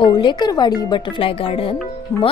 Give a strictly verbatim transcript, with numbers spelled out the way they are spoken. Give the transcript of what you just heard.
Ovlekarwadi butterfly garden.